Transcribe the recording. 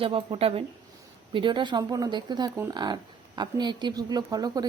জবা ফোটাবেন। ভিডিওটা সম্পূর্ণ দেখতে থাকুন আর আপনি এই টিপসগুলো ফলো করে।